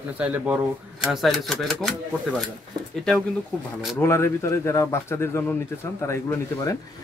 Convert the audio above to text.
আপনি চাইলে বড়, চাইলে ছোট, এরকম করতে পারবেন। এটাও কিন্তু খুব ভালো। রোলারের ভিতরে যারা বাচ্চাদের জন্য নিতে চান তারা এগুলো নিতে পারেন।